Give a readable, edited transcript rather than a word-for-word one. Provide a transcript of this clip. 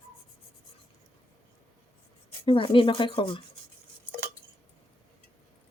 ไม่ว่ามีดไม่ค่อยคม